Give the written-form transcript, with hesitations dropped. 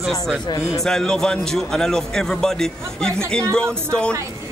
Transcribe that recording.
So I love Andrew and I love everybody, even in Brown's Town.